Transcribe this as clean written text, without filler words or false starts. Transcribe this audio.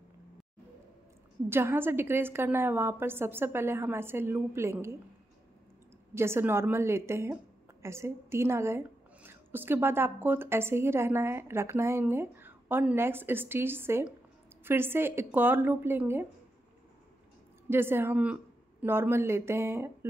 जहाँ से डिक्रीज़ करना है वहाँ पर सबसे पहले हम ऐसे लूप लेंगे, जैसे नॉर्मल लेते हैं, ऐसे 3 आ गए। उसके बाद आपको ऐसे ही रहना है, रखना है इन्हें, और नेक्स्ट स्टिच से फिर से एक और लूप लेंगे, जैसे हम नॉर्मल लेते हैं।